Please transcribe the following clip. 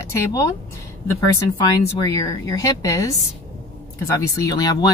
Table. The person finds where your hip is, because obviously you only have one.